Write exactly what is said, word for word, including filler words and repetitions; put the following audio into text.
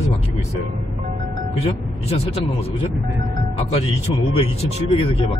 바뀌고 있어요. 그죠? 이천 살짝 넘어서, 그죠? 네. 아까 이천오백, 이천칠백에서 기어.